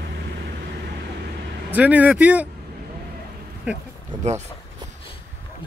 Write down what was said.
Xheni dhe ti? Da.